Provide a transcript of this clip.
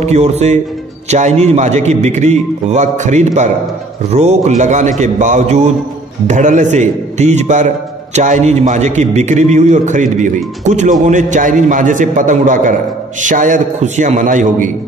की ओर से चाइनीज मांझे की बिक्री व खरीद पर रोक लगाने के बावजूद धड़ल्ले से तीज पर चाइनीज मांझे की बिक्री भी हुई और खरीद भी हुई। कुछ लोगों ने चाइनीज मांझे से पतंग उड़ाकर शायद खुशियां मनाई होगी।